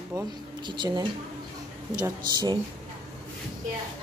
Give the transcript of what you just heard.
কিচেনে যাচ্ছি।